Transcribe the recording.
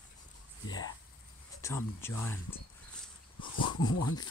Yeah, some giant wants.